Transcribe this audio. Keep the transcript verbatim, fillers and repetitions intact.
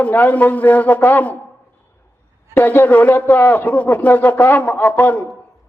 न्याय मिळवून देण्याचं काम, त्याच्या डोळ्यात अश्रू पुसण्याचं काम आपण.